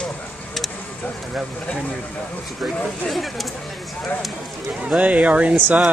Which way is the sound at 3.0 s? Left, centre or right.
Centre.